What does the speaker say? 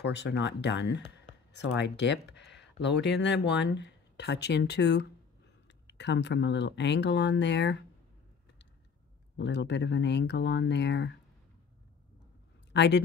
Course are not done. So I dip, load in the one, touch into, come from a little angle on there, a little bit of an angle on there. I did.